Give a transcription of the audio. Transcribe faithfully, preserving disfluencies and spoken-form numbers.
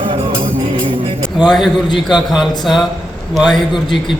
واہگرو جی کا خالصہ، واہگرو جی کی۔